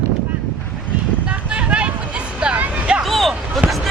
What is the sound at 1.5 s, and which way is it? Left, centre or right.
Vehicle, centre.